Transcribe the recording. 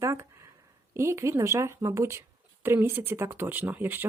Так. І квітне вже, мабуть, 3 місяці так точно, якщо